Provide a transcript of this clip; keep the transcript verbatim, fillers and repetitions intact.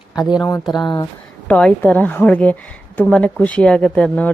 ಅದೇನೋ ಒಂಥರ ಟಾಯ್ ಥರ ಅವಳಿಗೆ ತುಂಬಾ ಖುಷಿ ಆಗುತ್ತೆ ಅದು. ನೋಡಿ.